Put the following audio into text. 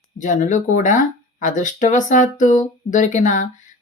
జనులు కూడా అదృష్టవశాత్తు దొరికిన.